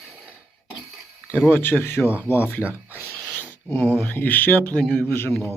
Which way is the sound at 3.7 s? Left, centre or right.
Left.